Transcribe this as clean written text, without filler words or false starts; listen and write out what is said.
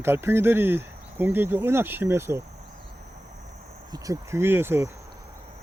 달팽이들이 공격이 워낙 심해서 이쪽 주위에서.